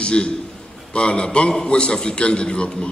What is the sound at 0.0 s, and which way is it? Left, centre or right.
A man's voice, left.